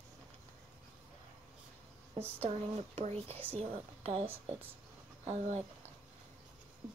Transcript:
It's starting to break. See, look, guys, it's has like.